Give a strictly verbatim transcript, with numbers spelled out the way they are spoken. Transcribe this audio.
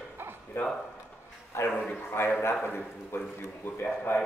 You know, I don't know if you cry or not when you when you were baptized.